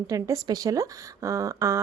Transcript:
ఏంటంటే స్పెషల్.